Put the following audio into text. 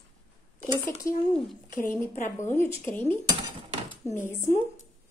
Esse aqui é um creme pra banho de creme mesmo.